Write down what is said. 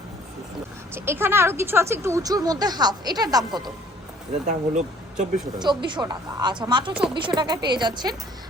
আচ্ছা, এখানে আরো কিছু আছে একটু উঁচুর মধ্যে হাফ, এটার দাম কত? এটার দাম হলো 2400 টাকা। 2400 টাকা। আচ্ছা, মাত্র 2400 টাকায় পেয়ে যাচ্ছেন।